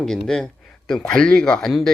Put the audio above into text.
인데 어떤 관리가 안 돼.